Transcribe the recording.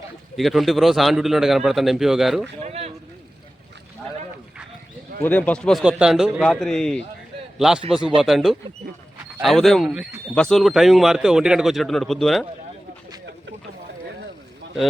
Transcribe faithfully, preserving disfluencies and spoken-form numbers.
ఇక twenty four hours on డ్యూటీలో కనపడతాడు ఎంపీఓ గారు. ఉదయం ఫస్ట్ బస్కి వస్తాడు, రాత్రి లాస్ట్ బస్సుకు పోతాడు. ఆ ఉదయం బస్సు వాళ్ళు కూడా టైమింగ్ మారితే ఒంటి గంటకు వచ్చినట్టున్నాడు పొద్దున.